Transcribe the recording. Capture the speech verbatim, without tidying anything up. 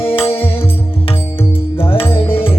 घडे.